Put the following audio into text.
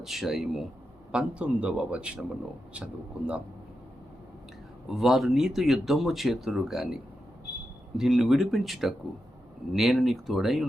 అధ్యాయము 19వ వచనమును చదువుకుందాం. వారు నీతో యుద్ధము చేతురు గాని నిన్ను విడిపించుటకు నేను నీకు తోడై.